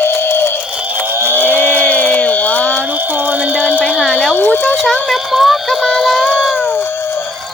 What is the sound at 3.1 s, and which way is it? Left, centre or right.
Music, right.